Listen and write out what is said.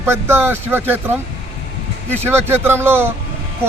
పెద్ద శివక్షేత్రం. ఈ శివక్షేత్రంలో.